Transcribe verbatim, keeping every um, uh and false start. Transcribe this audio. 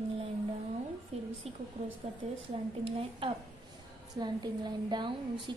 Line down, फिर उसी को क्रॉस करते हुए slanting line up, slanting line down, उसी।